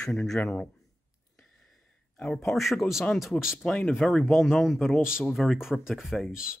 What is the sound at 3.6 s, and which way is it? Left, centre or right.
Speech, centre.